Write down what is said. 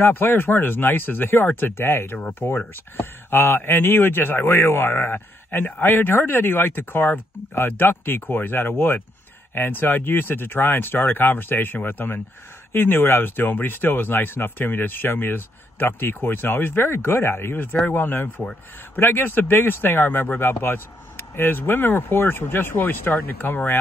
Players weren't as nice as they are today to reporters. And he would just like, what do you want? And I had heard that he liked to carve duck decoys out of wood. And so I'd used it to try and start a conversation with him. And he knew what I was doing, but he still was nice enough to me to show me his duck decoys and all. He was very good at it. He was very well known for it. But I guess the biggest thing I remember about Butts is women reporters were just really starting to come around.